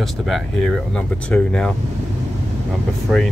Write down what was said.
Just about hear it on number 2 now. Number 3.